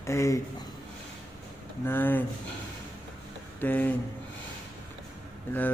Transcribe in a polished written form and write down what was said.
8, 9, 10, 11.